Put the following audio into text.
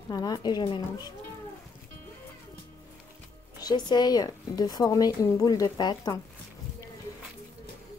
Voilà, et je mélange. J'essaye de former une boule de pâte.